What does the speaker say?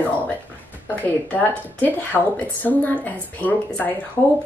All of it. Okay, that did help. It's still not as pink as I had hoped.